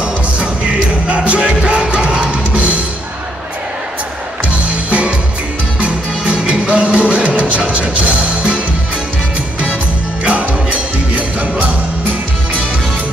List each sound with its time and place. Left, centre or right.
0.0 s music: right
4.5 s music: right
10.2 s music: right